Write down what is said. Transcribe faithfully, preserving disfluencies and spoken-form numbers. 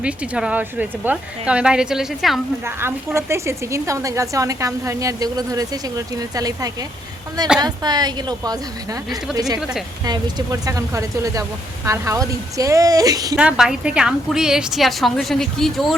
বৃষ্টি ঝড় হওয়া শুরু হয়েছে বল। তো আমি বাইরে চলে এসেছি, আম আমরা আম কুড়াতে এসেছি, কিন্তু আমাদের গাছে অনেক আম ধরেনি, আর যেগুলো ধরেছে সেগুলো টিনের চালেই থাকে। আমাদের রাস্তায় গেলেও পাওয়া যাবে না। বৃষ্টি পড়ছে, বৃষ্টি পড়ছে? হ্যাঁ বৃষ্টি পড়ছে, এখন ঘরে চলে যাব। আর হাওয়া দিচ্ছে। আমরা বাইরে থেকে আম কুড়িয়ে এসেছি, আর সঙ্গে সঙ্গে কি জোর।